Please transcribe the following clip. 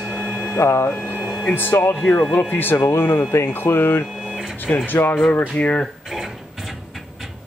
Installed here a little piece of aluminum that they include. Just going to jog over here.